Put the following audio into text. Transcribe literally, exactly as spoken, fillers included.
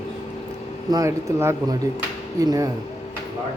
না, এটিতে লাগবো না, এটি ই না।